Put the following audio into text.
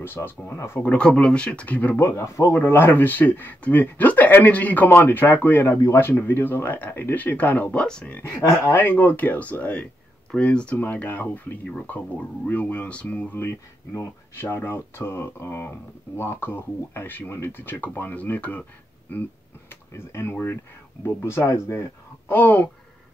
Sauce going on. I fuck with a couple of his shit to keep it a buck. I fuck with a lot of his shit. To me, just the energy he come on the track with, and I be watching the videos, I'm like, hey, this shit kind of busting. I ain't gonna care. So, hey, praise to my guy. Hopefully he recover real well and smoothly. You know, shout out to Walker, who actually went to check up on his nigga, his N-word. But besides that, oh,